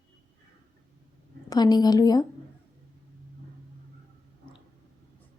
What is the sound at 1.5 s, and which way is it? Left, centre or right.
Speech, centre.